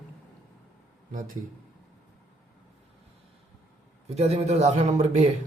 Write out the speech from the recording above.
નથી. વિદ્યાર્થી મિત્રો, દાખલા નંબર 2.